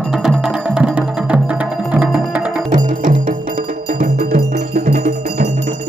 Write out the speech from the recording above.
(no speech)